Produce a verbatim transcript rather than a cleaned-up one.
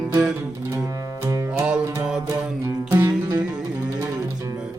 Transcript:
Mendil almadan gitme.